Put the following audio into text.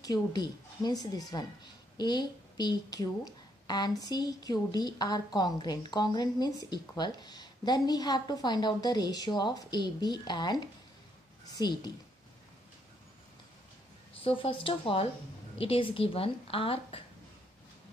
Means this one, APQ and CQD are congruent. Congruent means equal. Then we have to find out the ratio of AB and CD. So first of all, it is given arc